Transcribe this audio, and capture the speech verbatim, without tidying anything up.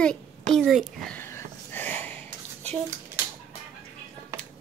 He's like, two.